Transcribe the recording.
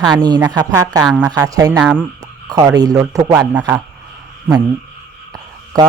ธานีนะคะ ภาคกลางนะคะ ใช้น้ำคลอรีนลดทุกวันนะคะ เหมือน ก็